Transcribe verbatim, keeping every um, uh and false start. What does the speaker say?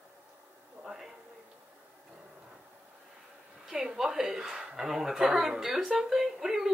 Well, I am leaving. Okay, what? I don't wanna talk about it. Do something? What do you mean?